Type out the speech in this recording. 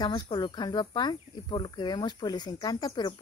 Estamos colocando a Pan y por lo que vemos pues les encanta, pero